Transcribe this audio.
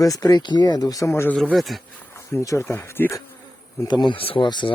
Без прикиду, все може зробити. Ні чорта, втік. Він там он сховався за.